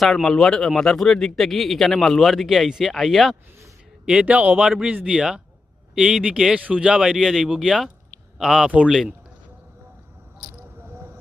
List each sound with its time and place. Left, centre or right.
0.0 s speech: centre
4.0 s speech: centre
10.8 s a sound: right